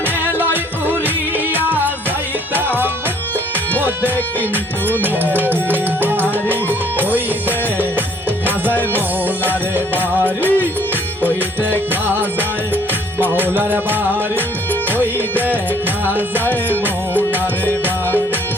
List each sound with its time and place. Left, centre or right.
0.5 s music: right
8.4 s music: right
11.7 s music: right